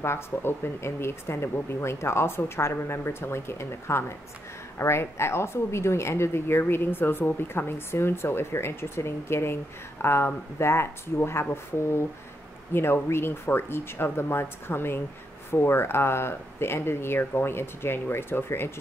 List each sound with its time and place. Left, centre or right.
0.0 s a woman's voice: left
12.7 s speech: left